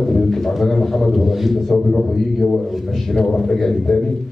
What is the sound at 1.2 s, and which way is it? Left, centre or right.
Speech, centre.